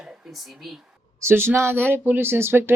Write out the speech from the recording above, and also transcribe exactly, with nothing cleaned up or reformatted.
PCB. સૂચના આધારે police inspector.